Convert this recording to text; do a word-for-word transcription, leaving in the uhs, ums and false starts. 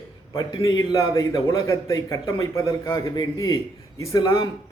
பட்டினி இல்லாத இந்த உலகத்தை கட்டமைப்பதற்காக வேண்டி இஸ்லாம்.